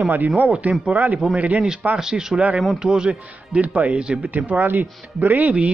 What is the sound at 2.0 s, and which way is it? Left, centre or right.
Speech, centre.